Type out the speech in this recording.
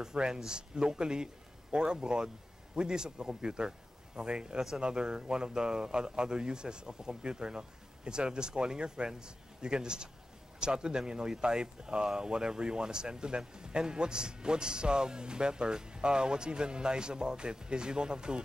Friends locally or abroad with the use of the computer. Okay, that's another one of the other uses of a computer. No? Instead of just calling your friends, you can just chat with them. You type whatever you want to send to them. And what's better, what's even nice about it is you don't have to